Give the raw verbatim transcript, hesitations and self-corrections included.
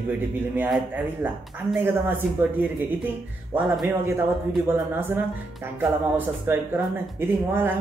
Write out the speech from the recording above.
පිළිමේ ආයෙත් ඇවිල්ලා. අන්න ඒක තමයි සිම්පල් ටියර් එක. ඉතින් ඔයාලා මේ වගේ තවත් වීඩියෝ බලන්න ආස නම් ටක් ගාලා මාව සබ්ස්ක්‍රයිබ් කරන්න. ඉතින් ඔයාලා.